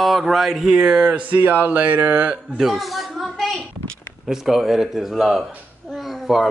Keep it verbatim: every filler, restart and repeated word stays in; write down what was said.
Right here. See y'all later. Deuce. Let's go edit this vlog for our